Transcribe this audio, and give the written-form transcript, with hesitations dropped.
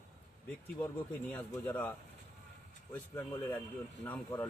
ব্যক্তিবর্গকে নিয়ে আসবো যারা ওয়েস্ট বেঙ্গলের একজন নাম করা।